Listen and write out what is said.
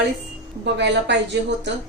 बघायला पाहिजे होतं.